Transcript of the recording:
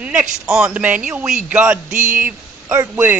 Next on the menu, we got the Earthway.